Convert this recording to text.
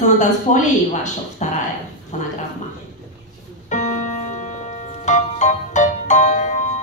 На танцполе и ваша вторая фонограмма.